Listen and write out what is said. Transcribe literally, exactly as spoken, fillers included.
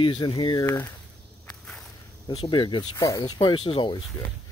In here. This will be a good spot. This place is always good.